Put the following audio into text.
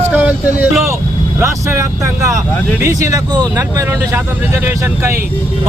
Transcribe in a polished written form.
రాష్ట్ర వ్యాప్తంగా బీసీలకు 42% రిజర్వేషన్ కై.